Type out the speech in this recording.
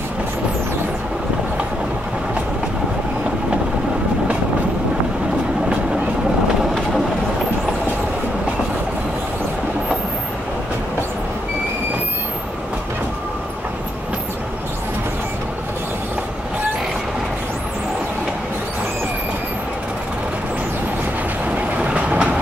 (no speech)